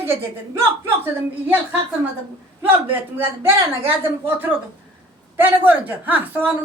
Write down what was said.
Dedim. Yok yok dedim. Yel kalktırmadım. Yol verdim geldim. Berene geldim oturdum. Beni görünce ha soğanın.